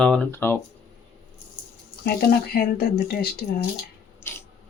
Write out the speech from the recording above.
రావాలంటే రావు. అయితే నాకు హెల్త్ వద్దు, టేస్ట్ కావాలి.